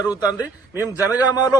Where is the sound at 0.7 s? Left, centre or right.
Centre.